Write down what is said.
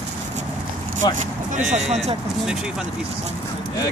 Fuck. I thought I saw contact from Make sure you find the pieces. Yeah.